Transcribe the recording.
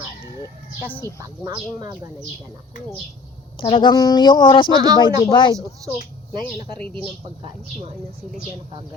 Kasi pag magang-maga nandyan ako. Talagang yung oras mo divide Maahon ako divide. alas 8. Ngayon, nakaready ng pagkain. Kumain na sila dyan.